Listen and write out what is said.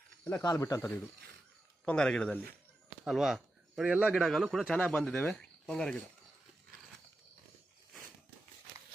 ಎಲ್ಲ ಕಾಲು ಬಿಟ್ಟಂಥದ್ದು ಇದು ಪೊಂಗರ ಗಿಡದಲ್ಲಿ ಅಲ್ವಾ. ನೋಡಿ, ಎಲ್ಲ ಗಿಡಗಳು ಕೂಡ ಚೆನ್ನಾಗಿ ಬಂದಿದ್ದಾವೆ ಪೊಂಗರ ಗಿಡ.